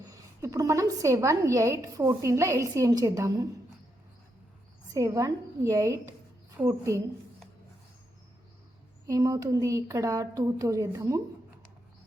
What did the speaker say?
ఇప్పుడు మనం 7, 8, 14లో ఎల్సిఎం చేద్దాము. 7, 8, 14 ఏమవుతుంది? ఇక్కడ 2తో చేద్దాము.